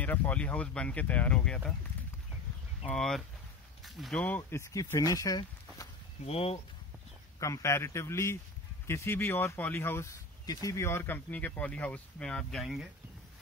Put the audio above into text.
मेरा poly house बन के तैयार हो गया था और जो इसकी फिनिश है वो कंपैरेटिवली किसी भी और पॉली हाउस, किसी भी और कंपनी के पॉली हाउस में आप जाएंगे।